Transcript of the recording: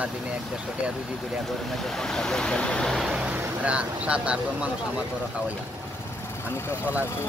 দিনে 100-150 টাকা রুজি করিয়া ঘরের মধ্যে সংসার লইয়া আর 7-8 জন মানুষ আমার ঘরে খাওয়াইয়া আমি তো চলার খুব।